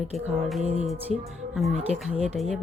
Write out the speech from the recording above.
খাবার দিয়ে দিয়েছি, আমি মেয়েকে খাইয়ে টাইয়ে।